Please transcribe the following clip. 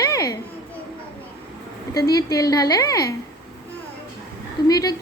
এটা দিয়ে তেল ঢালে? তুমি এটা।